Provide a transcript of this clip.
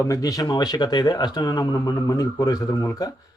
Magnesium ಅವಶ್ಯಕತೆ ಇದೆ ಅಷ್ಟನ್ನು ನಮ್ಮ ನಮ್ಮ ಮಣ್ಣಿಗೆ ಪೂರೈಸೋದ್ರ ಮೂಲಕ.